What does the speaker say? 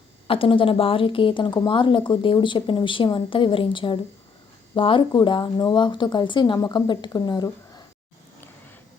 అతను తన భార్యకి, తన కుమారులకు దేవుడు చెప్పిన విషయం అంతా వివరించాడు. వారు కూడా నోవాహుతో కలిసి నమ్మకం పెట్టుకున్నారు.